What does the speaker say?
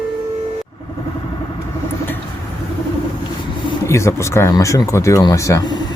І запускаємо машинку, дивимося.